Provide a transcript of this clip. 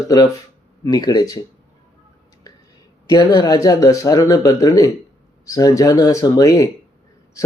તરફ નીકળે છે. ત્યાંના રાજા દશાર્ણભદ્રને સાંજાના સમયે.